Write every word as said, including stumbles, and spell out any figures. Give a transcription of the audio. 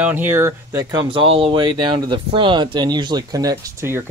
Down here that comes all the way down to the front and usually connects to your